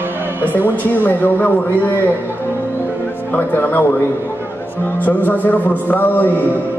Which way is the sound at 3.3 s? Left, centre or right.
Left.